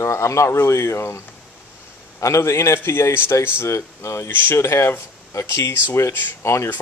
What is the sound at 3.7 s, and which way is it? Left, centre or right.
Speech, left.